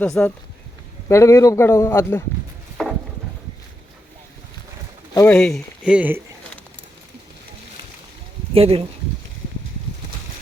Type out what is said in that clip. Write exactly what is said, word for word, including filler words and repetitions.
असतात. मॅडम, हे रोप काढा आतलं. अहो, हे हे हे घ्या ते रोप.